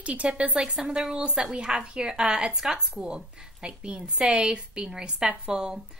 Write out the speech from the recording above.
Safety tip is like some of the rules that we have here at Scott School, like being safe, being respectful.